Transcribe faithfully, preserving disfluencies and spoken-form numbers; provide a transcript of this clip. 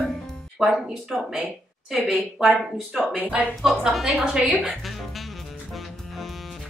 Why didn't you stop me? Toby, why didn't you stop me? I've got something, I'll show you.